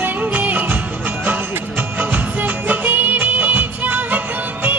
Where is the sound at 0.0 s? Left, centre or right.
Right.